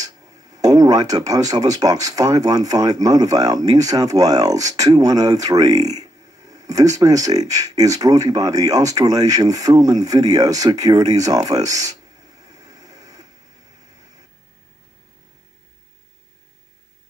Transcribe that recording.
Or write to Post Office Box 515 Mona Vale, New South Wales 2103. This message is brought to you by the Australasian Film and Video Securities Office.